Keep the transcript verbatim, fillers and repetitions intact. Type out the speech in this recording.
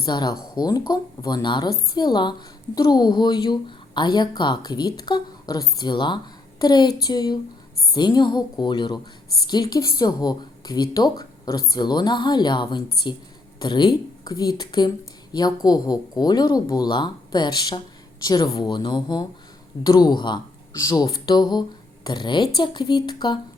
За рахунком вона розцвіла другою. А яка квітка розцвіла третьою? Синього кольору. Скільки всього квіток розцвіло на галявинці? Три квітки. Якого кольору була перша? Червоного, друга жовтого, третя квітка.